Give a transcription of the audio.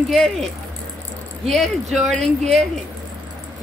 Get it. Get it, Jordan, get it.